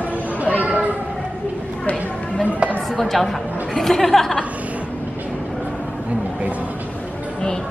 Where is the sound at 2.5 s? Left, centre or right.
Right.